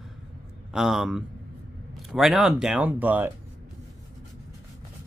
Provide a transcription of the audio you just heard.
Right now I'm down, but